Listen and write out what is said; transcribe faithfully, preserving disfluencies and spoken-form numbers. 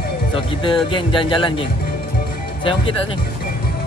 So kita geng jalan-jalan geng. Saya okey tak, sayang?